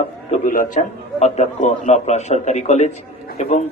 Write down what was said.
রবিউল হাসান, অধ্যক্ষ, নওয়াপাড়া সরকারি কলেজ এবং।